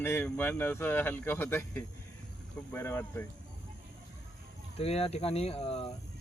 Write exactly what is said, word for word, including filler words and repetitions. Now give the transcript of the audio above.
आणि मन असं हलकं होत आहे, खूप बरं वाटतंय. तर या ठिकाणी अ,